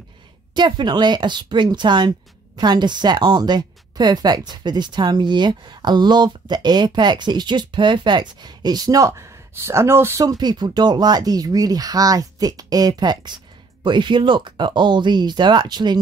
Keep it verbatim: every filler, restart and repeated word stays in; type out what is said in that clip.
Definitely a springtime kind of set, aren't they? Perfect for this time of year. I love the apex. It's just perfect. It's not, I know some people don't like these really high, thick apex, but if you look at all these, they're actually